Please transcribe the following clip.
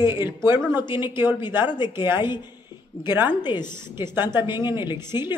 El pueblo no tiene que olvidar de que hay grandes que están también en el exilio.